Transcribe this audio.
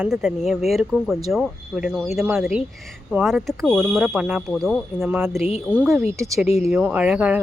அந்த தண்ணியை வேருக்கும் கொஞ்சம் விடணும். இது மாதிரி வாரத்துக்கு ஒரு முறை பண்ணால் போதும். இந்த மாதிரி உங்கள் வீட்டு செடியிலையும் அழகழகாக.